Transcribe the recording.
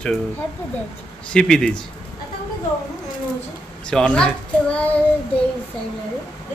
ସିଏ ପିଇ ଦେଇଛି। ସେ ଦେଇ ସାରିଲାଣି।